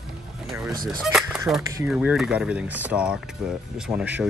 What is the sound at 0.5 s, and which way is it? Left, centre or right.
Speech, centre.